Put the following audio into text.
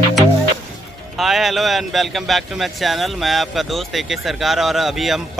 Hi hello and welcome back to my channel. मैं आपका दोस्त AK सरकार और अभी हम।